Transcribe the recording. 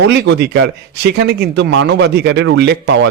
মৌলিক অধিকার, সেখানে কিন্তু মানবাধিকারের উল্লেখ পাওয়া।